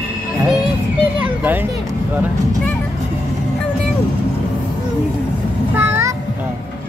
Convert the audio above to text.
Dai, guarda. Baba.